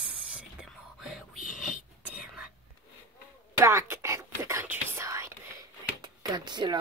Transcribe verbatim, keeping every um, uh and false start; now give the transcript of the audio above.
Said them all. We hate them. Back at the countryside, Godzilla.